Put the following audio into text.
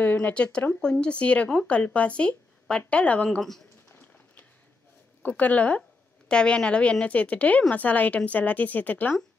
நட்சத்திரம், கொஞ்சம் சீரகம், கல்பாசி, பட்டை, லவங்கம். குக்கரில் தேவையான அளவு எண்ணெய் சேர்த்துட்டு மசாலா ஐட்டம்ஸ் எல்லாத்தையும் சேர்த்துக்கலாம்.